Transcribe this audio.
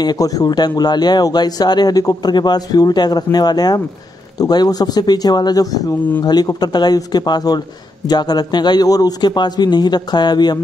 एक और fuel tank बुला लिया है। और गाइस सारे हेलीकॉप्टर के पास फ्यूल टैंक रखने वाले हैं हम। तो गाइस वो सबसे पीछे वाला जो हेलीकॉप्टर था गाइस उसके पास और जाकर रखते हैं गाइस, और उसके पास भी नहीं रखा है अभी।